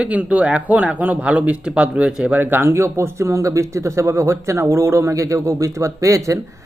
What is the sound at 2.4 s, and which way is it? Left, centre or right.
Speech, right.